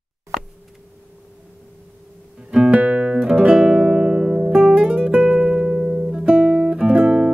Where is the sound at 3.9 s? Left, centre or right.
Centre.